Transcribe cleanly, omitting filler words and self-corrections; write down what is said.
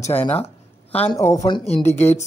China and often indicates